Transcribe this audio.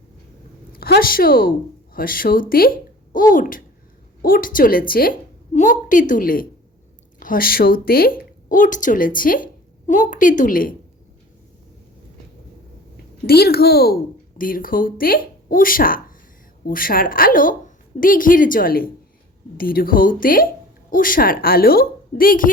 হর্ষৌ, হর্ষৌতে উট, উট চলেছে মুখটি তুলে। হর্ষৌতে উট চলেছে মুখটি তুলে। দীর্ঘ, দীর্ঘৌতে উষা, উষার আলো দিঘির জলে। দীর্ঘৌতে উষার আলো দিঘির।